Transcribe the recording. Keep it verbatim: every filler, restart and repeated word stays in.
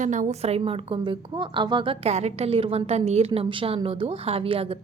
ನಾವು ಫ್ರೈ ಮಾಡ್ಕೊಬೇಕು. ಆವಾಗ ಕ್ಯಾರೆಟಲ್ಲಿರುವಂಥ ನೀರಿನ ಅಂಶ ಅನ್ನೋದು ಆವಿಯಾಗುತ್ತೆ.